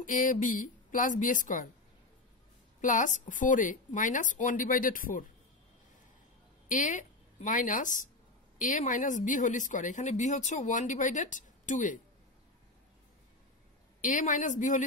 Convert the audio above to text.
A B plus B square plus four A minus one divided four, A minus A minus B whole square, এখানে B হচ্ছে one divided two A, A minus B whole.